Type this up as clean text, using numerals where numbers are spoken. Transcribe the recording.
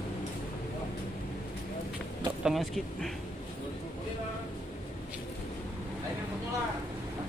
Lap tangan sikit.